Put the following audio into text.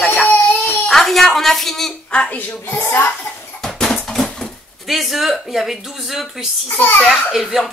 Placard. Aria, on a fini. Ah, et j'ai oublié ça. Des œufs, il y avait 12 œufs plus 6 offerts, élevés en